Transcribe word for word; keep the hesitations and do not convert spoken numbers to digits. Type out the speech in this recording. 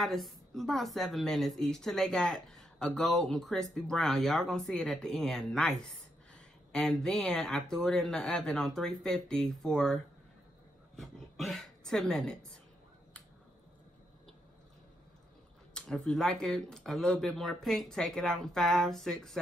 About seven minutes each till they got a golden crispy brown. Y'all gonna see it at the end. Nice. And then I threw it in the oven on three fifty for ten minutes. If you like it a little bit more pink, take it out in five, six, seven.